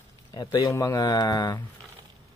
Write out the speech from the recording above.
Ito yung mga